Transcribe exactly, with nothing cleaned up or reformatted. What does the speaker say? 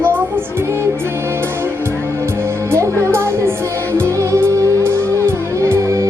Злому світі, не вбивайте синів.